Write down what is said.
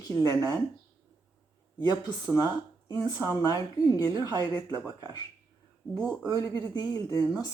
Şekillenen yapısına insanlar gün gelir hayretle bakar. Bu öyle biri değildi. Nasıl?